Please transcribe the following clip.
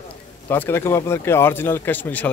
তো আজকে দেখাবো আপনাদেরকে অরিজিনাল কাশ্মীরি শাল।